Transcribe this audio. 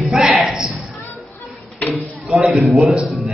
Fact, it got even worse than that.